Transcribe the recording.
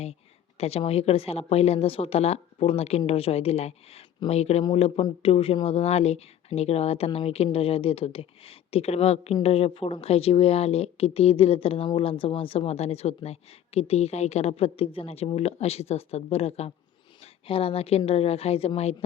त्याच्यामुळे इकडेच ह्याला पहिल्यांदा स्वतःला पूर्ण किंडर जॉय दिला आहे. मग इकडे मुलं पण ट्युशनमधून आले आणि इकडे बघा त्यांना मी किंडर जॉय देत होते. तिकडे बघा किंडर जॉय फोडून खायची वेळ आले, कितीही दिलं तर ना मुलांचं मन समाधानीच होत नाही. कितीही काही करा, प्रत्येक जणाची मुलं अशीच असतात बरं का. ह्याला ना किंडर जॉय खायचं माहीत.